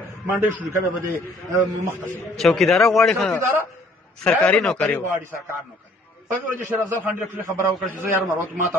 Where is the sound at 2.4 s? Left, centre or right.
Centre.